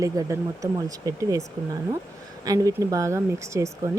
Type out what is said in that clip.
గడ్డను మొత్తం ఒలిచిపెట్టి వేసుకున్నాను. అండ్ వీటిని బాగా మిక్స్ చేసుకొని.